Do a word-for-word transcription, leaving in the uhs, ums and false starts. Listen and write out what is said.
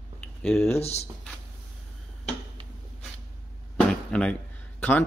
Is, and I, and I